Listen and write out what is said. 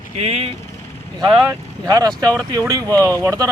की ह्या ह्या रस्त्यावरती एवढी वर्दळ.